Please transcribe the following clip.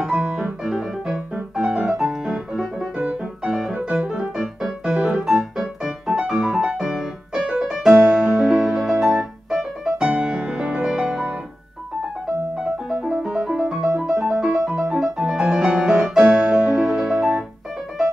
(no speech)